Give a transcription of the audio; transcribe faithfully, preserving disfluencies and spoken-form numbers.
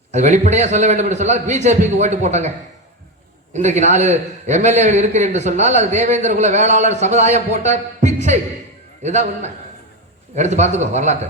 அது வெளிப்படையாக சொல்ல வேண்டும் என்று சொன்னால் பிஜேபிக்கு ஓட்டு போட்டாங்க. இன்றைக்கு நாலு எம்எல்ஏ இருக்கிறேன் என்று சொன்னால் அது தேவேந்திர குல வேளாளர் சமுதாயம் போட்ட பிச்சை. இதுதான் உண்மை. எடுத்து பார்த்துக்கோ வரலாற்றை.